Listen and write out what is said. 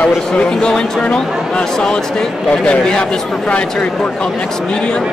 I would assume? We can go internal, solid state, and then we have this proprietary port called XMedia.